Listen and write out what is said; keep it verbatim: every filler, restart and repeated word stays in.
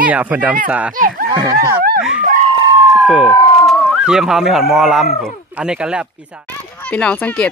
เนี่ยเพิ่นดำสา โอ้ ทีมเฮามีหอนมอลำโอ้อันนี้ก็แลบอีสาน พี่น้องสังเกต